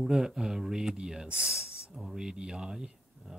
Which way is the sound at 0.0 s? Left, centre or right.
Centre.